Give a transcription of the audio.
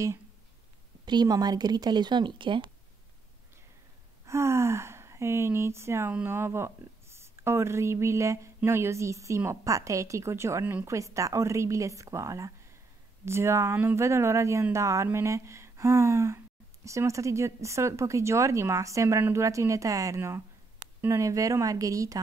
Prima Margherita e le sue amiche. Ah, e inizia un nuovo orribile, noiosissimo, patetico giorno in questa orribile scuola. Già, non vedo l'ora di andarmene. Ah, siamo stati solo pochi giorni, ma sembrano durati in eterno. Non è vero, Margherita?